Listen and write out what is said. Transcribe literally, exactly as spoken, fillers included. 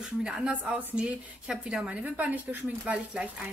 Schon wieder anders aus. Nee, ich habe wieder meine Wimpern nicht geschminkt, weil ich gleich ein